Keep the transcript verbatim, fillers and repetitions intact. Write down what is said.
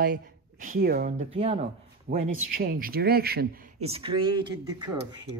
Here on the piano, when it's changed direction, it's created the curve here.